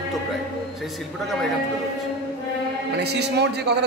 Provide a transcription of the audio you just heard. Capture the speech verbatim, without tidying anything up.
প্রায় সেই শিল্পটাকে আমরা এখানে তুলে ধরছি। মানে শিসমোহর যে কথাটা।